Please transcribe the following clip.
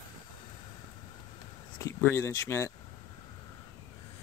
Just keep breathing, Schmidt.